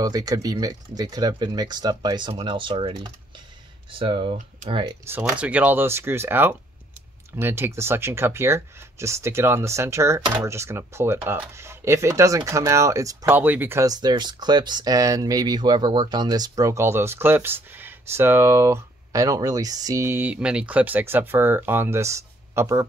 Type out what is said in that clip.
They could have been mixed up by someone else already. So, all right. So once we get all those screws out, I'm going to take the suction cup here, just stick it on the center, and we're just going to pull it up. If it doesn't come out, it's probably because there's clips and maybe whoever worked on this broke all those clips. So I don't really see many clips except for on this upper